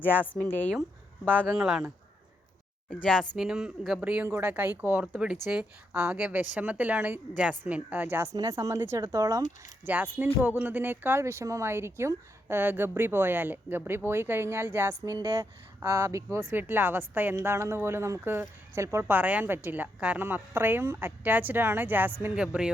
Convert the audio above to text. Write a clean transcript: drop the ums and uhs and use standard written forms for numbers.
ജാസ്മിന്റെയും ഭാഗങ്ങളാണ്. ജാസ്മിനും ഗബ്രിയും കൂടെ കൈ കോർത്ത് പിടിച്ച് ആകെ വിഷമത്തിലാണ് ജാസ്മിൻ. ജാസ്മിനെ സംബന്ധിച്ചിടത്തോളം ജാസ്മിൻ പോകുന്നതിനേക്കാൾ വിഷമമായിരിക്കും ഗബ്രി പോയാൽ. ഗബ്രി പോയി കഴിഞ്ഞാൽ ജാസ്മിന്റെ ബിഗ് ബോസ് വീട്ടിലെ അവസ്ഥ എന്താണെന്ന് പോലും നമുക്ക് ചിലപ്പോൾ പറയാൻ പറ്റില്ല. കാരണം അത്രയും അറ്റാച്ച്ഡാണ് ജാസ്മിൻ ഗബ്രിയോട്.